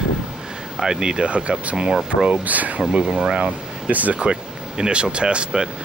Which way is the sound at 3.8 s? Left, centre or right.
Right.